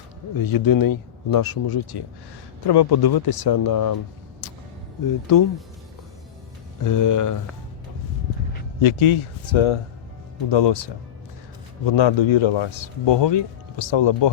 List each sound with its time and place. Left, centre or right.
0.3 s speech: left
5.3 s speech: left
6.8 s speech: left
8.8 s speech: left